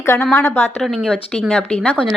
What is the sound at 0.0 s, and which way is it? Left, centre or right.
Speech, left.